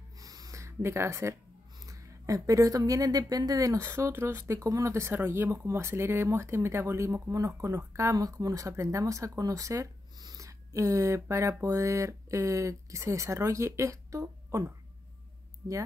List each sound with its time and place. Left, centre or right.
0.2 s a sound: right
1.9 s speech: right
3.9 s speech: right
4.9 s speech: right